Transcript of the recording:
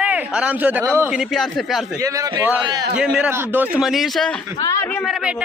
आराम से, धक्का मुक्की नहीं, प्यार से प्यार से। ये मेरा बेटा है। ये मेरा दोस्त मनीष है। हाँ, ये मेरा बेटा।